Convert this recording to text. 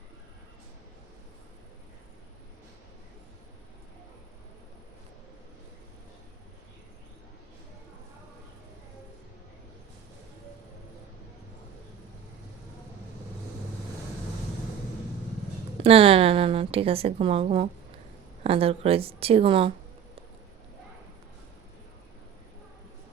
না না না না না, ঠিক আছে, ঘুমাও ঘুমাও, আদর করে দিচ্ছি, ঘুমাও।